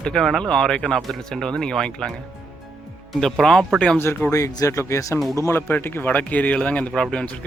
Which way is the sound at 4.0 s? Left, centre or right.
Left.